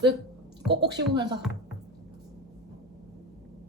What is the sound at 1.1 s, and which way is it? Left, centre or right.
Speech, centre.